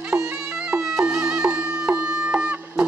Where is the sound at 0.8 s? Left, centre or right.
Centre.